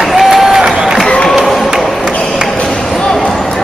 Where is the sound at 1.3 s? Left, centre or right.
Centre.